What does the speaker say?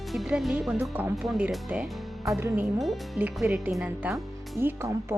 ಇದರಲ್ಲಿ ಒಂದು ಕಾಂಪೌಂಡ್ ಇರುತ್ತೆ, ಅದ್ರ ನೇಮು ಲಿಕ್ವಿರಿಟಿನ್ ಅಂತ. ಈ ಕಾಂಪೌಂಡ್.